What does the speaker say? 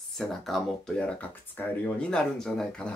背中もっと柔らかく使えるようになるんじゃないかな。